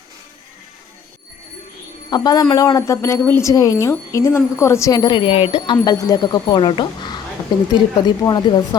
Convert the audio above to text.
അപ്പോൾ നമ്മൾ ഓണത്തപ്പനൊക്കെ വിളിച്ച് കഴിഞ്ഞു. ഇനി നമുക്ക് കുറച്ച് കഴിഞ്ഞിട്ട് റെഡിയായിട്ട് അമ്പലത്തിലേക്കൊക്കെ പോകണം കേട്ടോ. അപ്പോൾ ഇന്ന് തിരുപ്പതി പോണ ദിവസം.